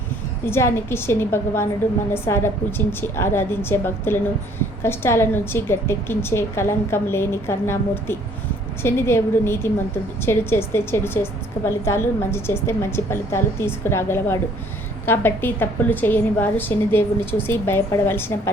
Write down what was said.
నిజానికి శని భగవానుడు మనసారా పూజించి ఆరాధించే భక్తులను కష్టాల నుంచి గట్టెక్కించే కలంకం లేని కరుణామూర్తి. శనిదేవుడు నీతిమంతుడు. చెడు చేస్తే చెడు ఫలితాలు, మంచి చేస్తే మంచి ఫలితాలు తీసుకురాగలవాడు. కాబట్టి తప్పులు చేయని వారు శనిదేవుని చూసి భయపడవలసిన పని.